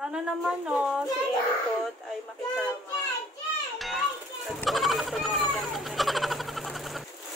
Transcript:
Ano naman, no, si Ellicott ay makisama. Nagsuot dito mga damit na.